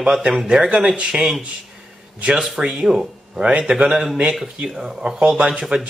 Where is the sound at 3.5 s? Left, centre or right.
Right.